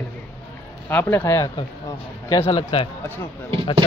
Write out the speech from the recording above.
आपने खाया कब? हाँ, कैसा लगता है? अच्छा लगता है। अच्छा।